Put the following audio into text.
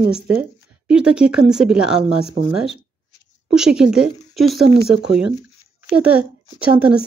Bir dakikanızı bile almaz bunlar. Bu şekilde cüzdanınıza koyun ya da çantanızın.